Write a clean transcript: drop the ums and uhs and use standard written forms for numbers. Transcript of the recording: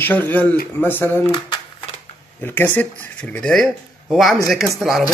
نشغل مثلا الكاسيت في البداية، هو عامل زي كاسيت العربية.